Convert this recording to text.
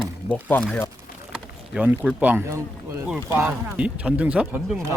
먹방 해요. 연꿀빵. 꿀빵. 이 전등사? 전등사.